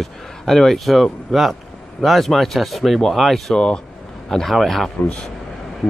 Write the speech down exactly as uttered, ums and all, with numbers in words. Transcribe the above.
Anyway, so that, that is my testimony, what I saw and how it happens.